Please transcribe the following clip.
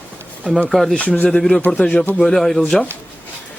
Hemen kardeşimize de bir röportaj yapıp böyle ayrılacağım.